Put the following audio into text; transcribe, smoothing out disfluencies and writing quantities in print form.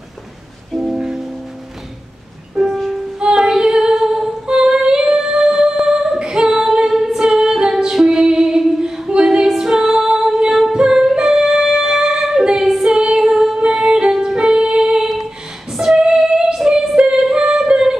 Are you coming to the tree where they strung up a man, they say who murdered three? Strange things that happen.